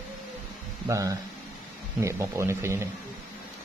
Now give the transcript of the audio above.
បាទនេះបងប្អូននេះឃើញនេះ។